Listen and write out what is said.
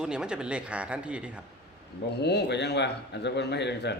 นี่มันจะเป็นเลข5ทันทีเดะครับ บ่ฮู้ก็ยังว่า อันสะเพิ่นมาเฮ็ดจังซั่น